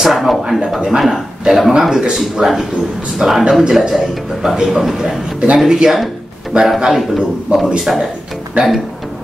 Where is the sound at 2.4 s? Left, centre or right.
Centre.